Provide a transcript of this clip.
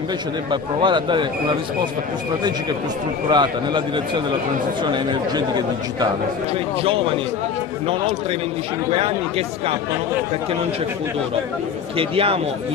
Invece debba provare a dare una risposta più strategica e più strutturata nella direzione della transizione energetica e digitale. Cioè giovani non oltre i 25 anni che scappano perché non c'è futuro. Chiediamo.